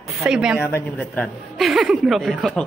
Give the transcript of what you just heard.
Sa event. Mayaman yung Letran. Grabe ko.